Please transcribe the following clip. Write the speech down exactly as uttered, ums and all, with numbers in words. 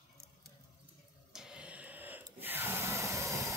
(no speech)